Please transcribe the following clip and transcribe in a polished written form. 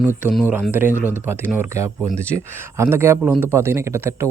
390 அந்த ரேஞ்சில் வந்து பார்த்திங்கன்னா ஒரு கேப் வந்துச்சு. அந்த கேப்பில் வந்து பார்த்திங்கன்னா கிட்டத்தட்ட.